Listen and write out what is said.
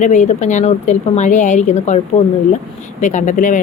പെയ്തപ്പോൾ ഞാൻ ഓർത്ത് ചിലപ്പോൾ മഴയായിരിക്കുന്നു, കുഴപ്പമൊന്നുമില്ല. ഇത് കണ്ടത്തിലെ.